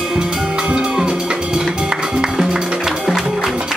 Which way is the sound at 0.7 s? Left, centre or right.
Right.